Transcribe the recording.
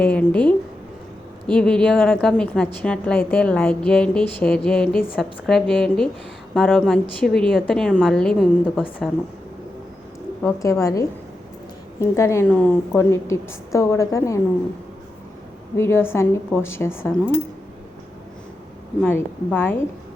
చేయండి. ఈ వీడియో కనుక మీకు నచ్చినట్లయితే లైక్ చేయండి, షేర్ చేయండి, సబ్స్క్రైబ్ చేయండి. మరో మంచి వీడియోతో నేను మళ్ళీ మీ ముందుకు వస్తాను. ఓకే, మరి ఇంకా నేను కొన్ని టిప్స్తో కూడా నేను వీడియోస్ అన్నీ పోస్ట్ చేస్తాను. మరి బాయ్.